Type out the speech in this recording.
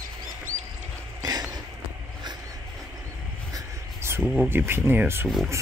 수국이 피네요. 수국.